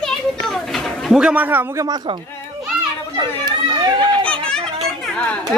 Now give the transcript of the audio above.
মুখে মাখা, মুখে মাখা।